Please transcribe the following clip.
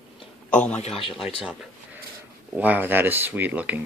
Oh my gosh, it lights up. Wow, that is sweet looking.